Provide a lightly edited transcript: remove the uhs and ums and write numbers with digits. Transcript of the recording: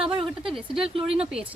আবার ওটাতে রেসিডুয়াল ক্লোরিনও পেয়েছিলাম।